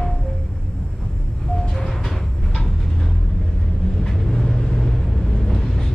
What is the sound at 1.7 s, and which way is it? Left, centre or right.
Music, centre.